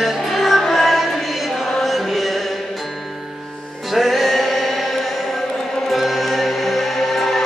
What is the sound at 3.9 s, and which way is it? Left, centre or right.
Music, centre.